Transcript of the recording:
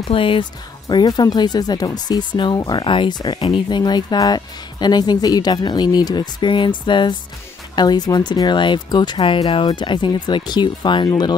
Place, or you're from places that don't see snow or ice or anything like that, then I think that you definitely need to experience this at least once in your life. Go try it out. I think it's a cute, fun little